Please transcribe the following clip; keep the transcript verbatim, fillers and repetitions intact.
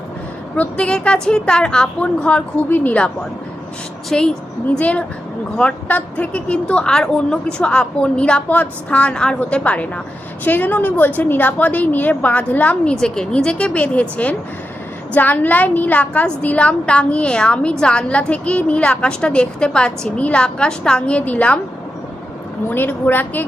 প্রত্যেকের কাছেই তার আপন ঘর খুবই নিরাপদ। সেই নিজের ঘরটার থেকে কিন্তু আর অন্য কিছু আপন নিরাপদ স্থান আর হতে পারে না। সেই জন্য উনি বলছেন, নিরাপদ এই নীড়ে বাঁধলাম নিজেকে, নিজেকে বেঁধেছেন। জানলায় নীল আকাশ দিলাম টাঙিয়ে, আমি জানলা থেকেই নীল আকাশটা দেখতে পাচ্ছি, নীল আকাশ টাঙিয়ে দিলাম। মনের ঘোড়াকে।